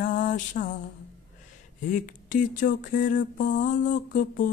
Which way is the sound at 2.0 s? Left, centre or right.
Left.